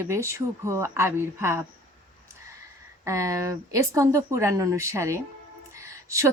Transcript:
শুভ আবির্ভাব। স্কন্দ পুরাণ অনুসারে।